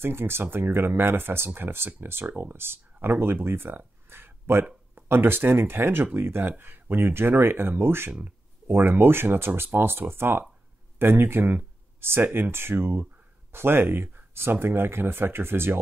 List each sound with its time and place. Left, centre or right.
0.0 s speech: right